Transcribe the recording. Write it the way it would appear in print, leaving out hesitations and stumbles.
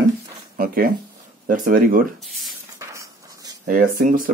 Okay, that's very good. A single step.